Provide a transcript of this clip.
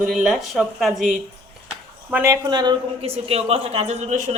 আলহামদুলিল্লাহ সব কাজই মানে এখন আর ওরকম কিছু কেউ কথা কাজের জন্য শোনা।